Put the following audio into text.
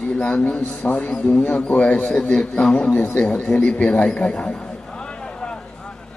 जिलानी सारी दुनिया को ऐसे देखता हूँ जैसे हथेली पे राई का दाना।